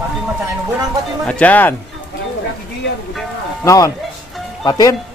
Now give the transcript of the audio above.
Acan. Naon? Patin?